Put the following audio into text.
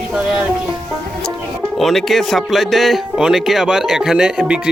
করে আর কি। অনেকে সাপ্লাই দেয়, অনেকে আবার এখানে বিক্রি।